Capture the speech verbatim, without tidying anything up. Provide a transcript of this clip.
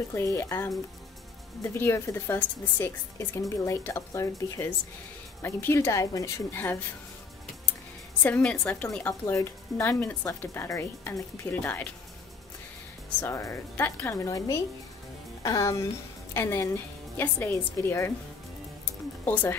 Quickly, um, the video for the first to the sixth is going to be late to upload because my computer died when it shouldn't have. Seven minutes left on the upload, nine minutes left of battery, and the computer died. So that kind of annoyed me. Um, and then yesterday's video also